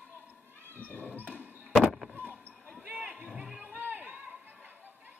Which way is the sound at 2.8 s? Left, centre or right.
Right.